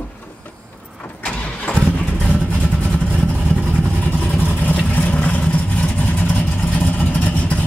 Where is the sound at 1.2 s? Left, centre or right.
Centre.